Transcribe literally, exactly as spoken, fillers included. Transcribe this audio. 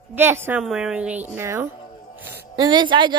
This I'm wearing right now. And this I got.